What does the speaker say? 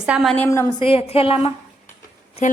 સામાન એમનેમ છે થેલામાં.